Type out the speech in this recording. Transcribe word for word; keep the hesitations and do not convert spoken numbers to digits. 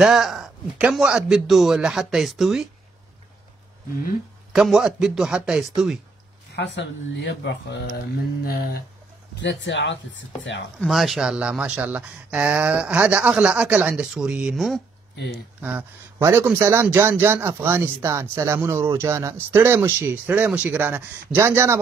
ده كم وقت بده لحتى يستوي؟ مم. كم وقت بده حتى يستوي؟ حسب اللي يطبخ، آه، من آه، ثلاث ساعات لست ساعات. ما شاء الله ما شاء الله. آه هذا أغلى أكل عند السوريين مو؟ إيه. آه. وعليكم سلام جان جان أفغانستان، سلامون ورور جانا ستړی مشي ستړی مشي ګرانه جان جان.